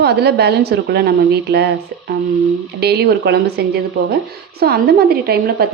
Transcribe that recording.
அதில் பேலன்ஸ் இருக்குல்ல நம்ம வீட்டில் டெய்லி ஒரு குழம்பு செஞ்சது போக. ஸோ அந்த மாதிரி டைமில்.